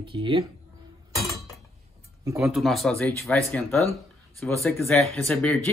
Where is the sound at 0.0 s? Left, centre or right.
Centre.